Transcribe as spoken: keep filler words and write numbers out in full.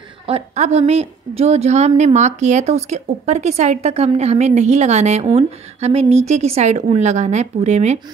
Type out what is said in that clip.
और अब हमें जो जहाँ हमने मार्क किया है तो उसके ऊपर की साइड तक हमने हमें नहीं लगाना है ऊन, हमें नीचे की साइड ऊन लगाना है पूरे में।